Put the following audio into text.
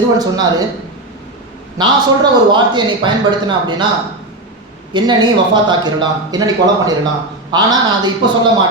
சிறுவன் சொன்னார், நான் சொல்கிற ஒரு வார்த்தையை நீ பயன்படுத்தின அப்படின்னா என்ன நீ வஃபாத்தாக்கிடலாம், என்ன நீ கொலை பண்ணிடலாம். ஆனால் நான் அதை இப்போ சொல்ல மாட்டேன்.